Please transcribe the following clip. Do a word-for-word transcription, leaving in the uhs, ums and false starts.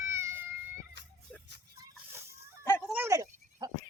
હે, કોકો કઈ ઉડાડ્યો?